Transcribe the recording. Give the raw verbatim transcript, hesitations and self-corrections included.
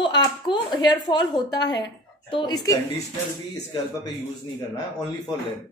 आपको hair fall होता है। तो इसकी कंडीशनर भी स्कैल्प पे यूज नहीं करना है, only for length.